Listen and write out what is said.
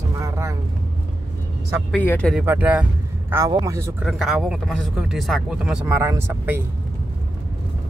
Semarang sepi ya daripada Kawung, masih sugeng Kawung atau masih sugeng desaku teman Semarang sepi.